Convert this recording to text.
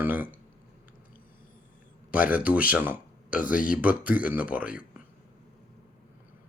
പരദൂഷണം, ഗീബത്ത് എന്ന് പറയും.